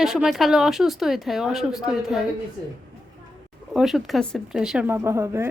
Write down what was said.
সময় খালি অসুস্থ হয়ে থাকে, অসুস্থ হয়ে থাকে। ওষুধ খাচ্ছে, প্রেশার মাপা হবে।